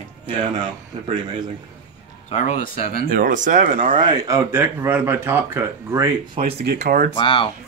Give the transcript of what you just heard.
Yeah, I know. They're pretty amazing. So I rolled a 7. You rolled a 7. All right. Oh, deck provided by Top Cut. Great place to get cards. Wow.